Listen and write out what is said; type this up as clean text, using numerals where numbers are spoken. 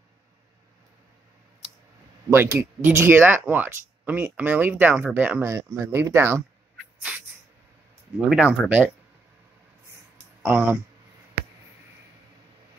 Like, did you hear that? Watch. I'm gonna leave it down for a bit. I'm gonna leave it down. Leave it down for a bit.